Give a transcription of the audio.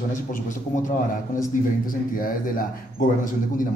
Y por supuesto cómo trabajará con las diferentes entidades de la gobernación de Cundinamarca.